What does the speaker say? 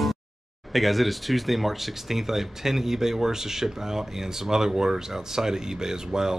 Hey guys, it is Tuesday, March 16th. I have 10 eBay orders to ship out and some other orders outside of eBay as well.